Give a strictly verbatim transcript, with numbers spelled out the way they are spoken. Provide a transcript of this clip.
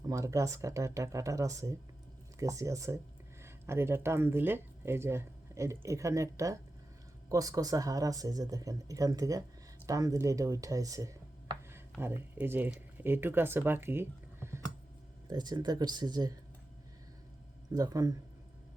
আমার গাছ কাটা একটা কাটার আছে, কেসি আছে, আর এটা টান দিলে এই যে এখানে একটা কসকসা হাড় আছে, যে দেখেন এখান থেকে টান দিলে এটা উঠাইছে। আর এই যে এইটুকু আছে বাকি, তাই চিন্তা করছি যে যখন।